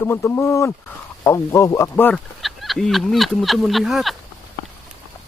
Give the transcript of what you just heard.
Teman-teman. Allahu Akbar. Ini teman-teman lihat.